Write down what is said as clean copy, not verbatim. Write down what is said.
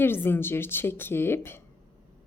Bir zincir çekip.